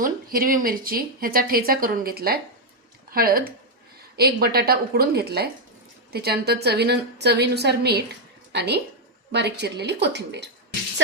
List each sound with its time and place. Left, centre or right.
0.0 s speech: right